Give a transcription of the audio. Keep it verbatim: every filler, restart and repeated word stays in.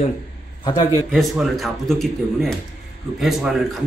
바닥에 배수관을 다 묻었기 때문에 그 배수관을 감